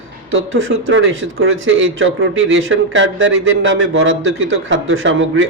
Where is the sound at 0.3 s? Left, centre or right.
Right.